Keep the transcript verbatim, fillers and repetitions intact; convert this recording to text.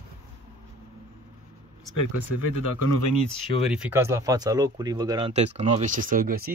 Sper că se vede, dacă nu veniți și o verificați la fața locului, vă garantez că nu aveți ce să găsiți.